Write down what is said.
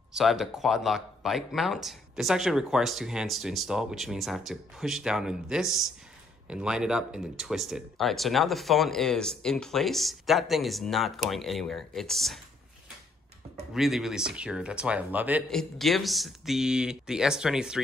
So I have the Quadlock bike mount. This actually requires two hands to install, which means I have to push down on this and line it up and then twist it. All right, so now the phone is in place. That thing is not going anywhere. It's really, really secure. That's why I love it. It gives the S23